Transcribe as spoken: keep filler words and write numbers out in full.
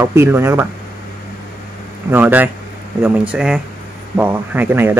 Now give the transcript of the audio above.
Pin luôn nha các bạn. Rồi đây, bây giờ mình sẽ bỏ hai cái này ở đây.